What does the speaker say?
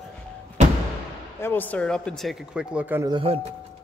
And we'll start up and take a quick look under the hood.